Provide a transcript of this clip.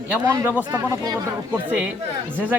এমন ব্যবস্থাপনা প্রবর্তন করছে যে।